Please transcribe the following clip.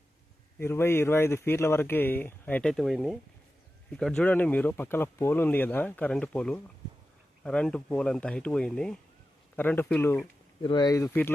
20-25 ఫీట్ల వరకు హైట్ అయితే పోయింది. ఇక్కడ చూడండి మీరు, పక్కన పోల్ ఉంది కదా, కరెంటు పోలు అంత హైట్ పోయింది. కరెంటు ఫీలు 25 ఫీట్ల.